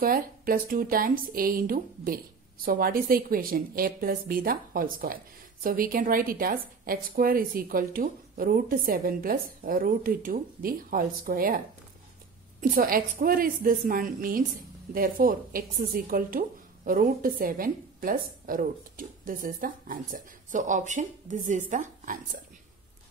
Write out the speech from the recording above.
Square plus 2 times a into b. So what is the equation? A plus b the whole square. So we can write it as x square is equal to root 7 plus root 2 the whole square. So x square is this one means therefore x is equal to root 7 plus root 2. This is the answer. So option, this is the answer.